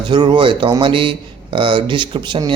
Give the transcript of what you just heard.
જરૂર હોય તો અમારી ડિસ્ક્રિપ્શનની.